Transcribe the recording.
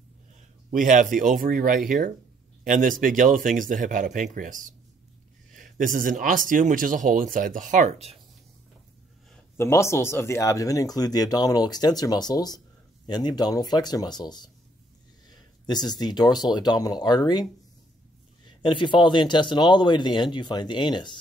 We have the ovary right here, and this big yellow thing is the hepatopancreas. This is an ostium, which is a hole inside the heart. The muscles of the abdomen include the abdominal extensor muscles and the abdominal flexor muscles. This is the dorsal abdominal artery. And if you follow the intestine all the way to the end, you find the anus.